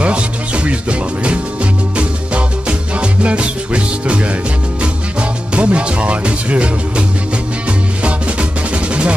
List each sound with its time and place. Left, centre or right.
0.7 s music: right
3.0 s music: right
5.5 s music: right